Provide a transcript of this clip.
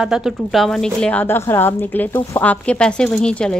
आधा तो टूटा हुआ निकले, आधा ख़राब निकले, तो आपके पैसे वहीं चले।